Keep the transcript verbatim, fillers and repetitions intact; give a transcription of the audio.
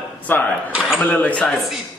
Sorry, I'm a little excited.